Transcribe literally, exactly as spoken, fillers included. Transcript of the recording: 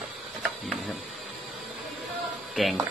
นี่นะครับ แกง